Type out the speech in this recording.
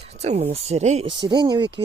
Це у мене сиренєві квіти.